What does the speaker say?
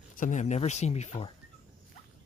Something I've never seen before.